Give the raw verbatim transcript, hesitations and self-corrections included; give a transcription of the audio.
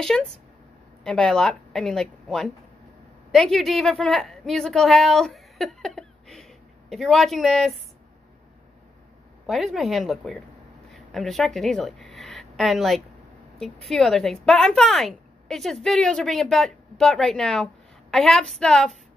And by a lot, I mean like one. Thank you, Diva from He- Musical Hell. If you're watching this. Why does my hand look weird? I'm distracted easily. And like a few other things. But I'm fine. It's just videos are being a butt, butt right now. I have stuff.